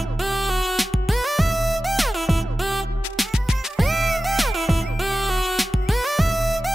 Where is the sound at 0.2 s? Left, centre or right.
Centre.